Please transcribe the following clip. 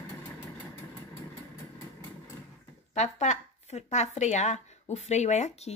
Pra frear, o freio é aqui.